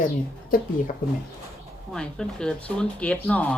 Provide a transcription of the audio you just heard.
นี่จักปีครับคุณแม่ ห่วย เพิ่นเกิด 07 เนาะ